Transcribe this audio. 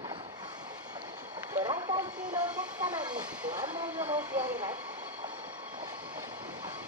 ご来館中のお客様にご案内を申し上げます。